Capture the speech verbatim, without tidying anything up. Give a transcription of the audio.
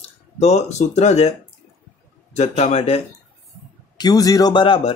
તો સૂત્ર છે જથ્થા માટે ક્યુ ઝીરો બરાબર.